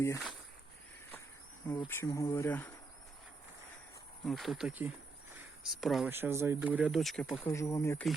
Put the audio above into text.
В общем говоря, ото такі справи. Зараз зайду в рядочки, покажу вам, який.